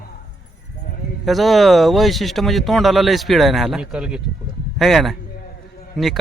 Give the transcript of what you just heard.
त्याचं वैशिष्ट्य म्हणजे तोंडाला लय स्पीड आहे ना ह्याला. निकाल घेतो पुढं. आहे का ना? निकाल.